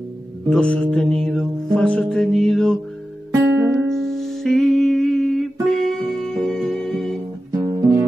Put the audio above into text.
Do sostenido, fa sostenido, si, mi.